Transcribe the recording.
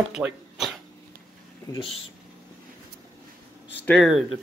Like, and just stared at